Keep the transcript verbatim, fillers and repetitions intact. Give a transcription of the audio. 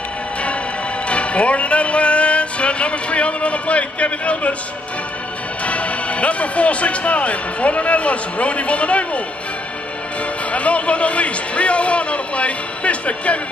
For the Netherlands, uh, number three hundred on the plate, Kevin Elbers. Number four six nine for the Netherlands, Rodi van den Heuvel. And last but not least, three oh one on the plate, Mister Kevin.